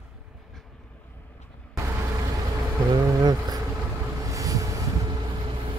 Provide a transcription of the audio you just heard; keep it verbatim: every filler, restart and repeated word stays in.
Так.